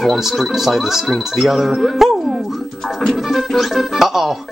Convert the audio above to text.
One side of the screen to the other. Woo! Uh-oh.